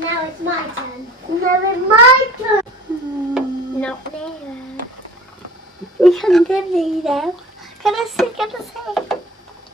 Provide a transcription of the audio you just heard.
Now it's my turn. Now it's my turn. Not now. You can give me now. Can I see? Can I see?